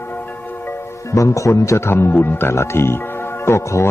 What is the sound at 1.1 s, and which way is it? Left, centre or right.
Speech, left.